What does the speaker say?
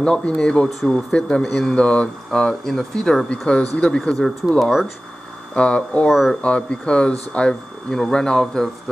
Not being able to fit them in the feeder because either because they're too large, or because I've run out of